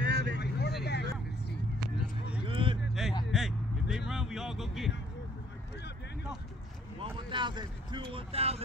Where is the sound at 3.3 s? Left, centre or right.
Centre.